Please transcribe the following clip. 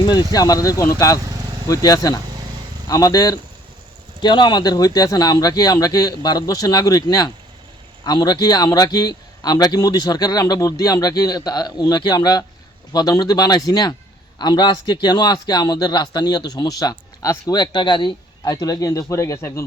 মেনেছি, আমাদের কোনো কাজ হইতে আছে না। আমাদের কেন আমাদের হইতে আছে না? আমরা কি ভারতবর্ষের নাগরিক না? আমরা কি মোদী সরকারের আমরা ভোট দিয়ে আমরা কি উনাকে আমরা প্রধানমন্ত্রী বানাইছি না? আমরা আজকে কেন আজকে আমাদের রাস্তা নিয়ে এত সমস্যা? আজকেও একটা গাড়ি আইতুলা গিয়ে পড়ে গেছে একজন।